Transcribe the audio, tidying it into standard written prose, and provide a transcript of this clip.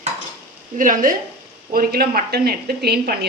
இதில் வந்து 1 kilo mutton எடுத்து க்ளீன் பண்ணி.